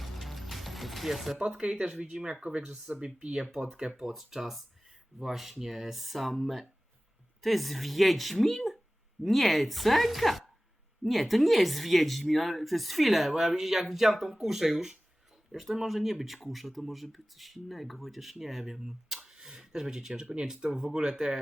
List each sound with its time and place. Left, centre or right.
0.0 s music: centre
1.6 s speech: centre
2.9 s speech: right
3.9 s speech: centre